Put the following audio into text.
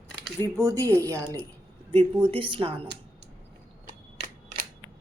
విభూది వేయాలి. విభూది స్నానం.